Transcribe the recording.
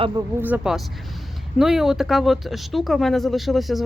Аби був запас. Ну і отака от штука в мене залишилася з.